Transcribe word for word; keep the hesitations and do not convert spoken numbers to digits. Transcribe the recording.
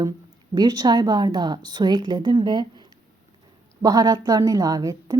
Bir çay bardağı su ekledim ve baharatlarını ilave ettim.